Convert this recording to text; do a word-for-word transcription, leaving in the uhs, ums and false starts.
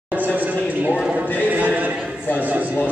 seventeen, Laura Daylight.